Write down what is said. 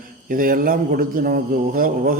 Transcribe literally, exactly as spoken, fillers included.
இதையெல்லாம் கொடுத்து நமக்கு உக உப.